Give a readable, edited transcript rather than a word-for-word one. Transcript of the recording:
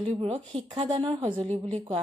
সঁজুলিবোৰক শিক্ষাদানৰ সঁজুলি বুলি কোৱা।